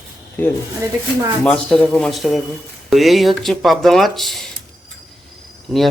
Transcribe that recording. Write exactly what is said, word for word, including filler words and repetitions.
ঠিক আছে। আর এটা কি মাছ? মাছটা দেখো, মাছটা দেখো। তো এই হচ্ছে পাবদা মাছ নিয়ে।